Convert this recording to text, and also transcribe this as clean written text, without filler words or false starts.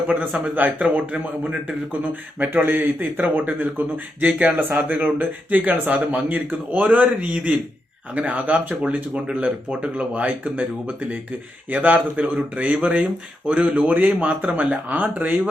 പെടുന്ന സമയത്ത് ഇത്ര വോട്ടിന് മുന്നിട്ട് നിൽക്കുന്നു, മറ്റുള്ള ഇത്ര വോട്ടിന് നിൽക്കുന്നു, ജയിക്കാനുള്ള സാധ്യതകളുണ്ട്, ജയിക്കാനുള്ള സാധ്യത മങ്ങിയിരിക്കുന്നു, ഓരോരോ രീതിയിൽ അങ്ങനെ ആകാംക്ഷ കൊള്ളിച്ചുകൊണ്ടുള്ള റിപ്പോർട്ടുകൾ വായിക്കുന്ന രൂപത്തിലേക്ക് യഥാർത്ഥത്തിൽ ഒരു ഡ്രൈവറെയും ഒരു ലോറിയെയും മാത്രമല്ല, ആ ഡ്രൈവർ.